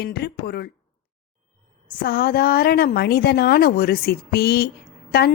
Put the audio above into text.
என்று பொருள். சாதாரண மனிதனான ஒரு சிற்பி தன்